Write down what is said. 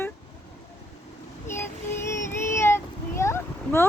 Yapıyor. Ne?